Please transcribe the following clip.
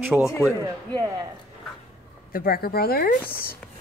Chocolate. Yeah. The Brecker Brothers.